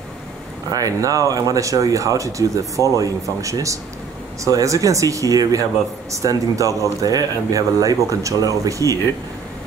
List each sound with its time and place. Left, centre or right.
0.7 s speech: right
6.1 s speech: right